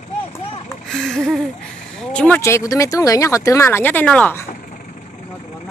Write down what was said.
Tsis muaj tsev, kuv tus me tub nkawd nyob qhov twg mas los nyob tej no los?